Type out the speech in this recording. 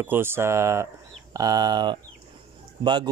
Ko sa bago.